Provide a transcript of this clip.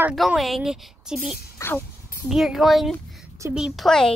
Are going to be playing.